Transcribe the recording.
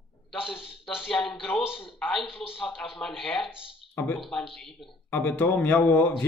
Dass sie einen großen Einfluss hat auf mein Herz und mein Leben. Aby to miało